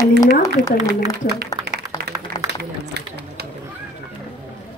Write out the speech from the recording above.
Alina with a memento.